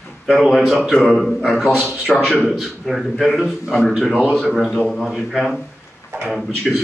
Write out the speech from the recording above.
That all adds up to a cost structure that's very competitive, under $2, around $1.90 a pound, which gives